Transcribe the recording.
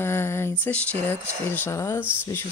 ما ينساش الاشتراك وتفعيل الجرس باش.